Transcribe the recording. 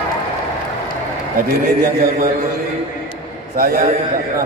Hadirin yang saya hormati, saya tidak pernah.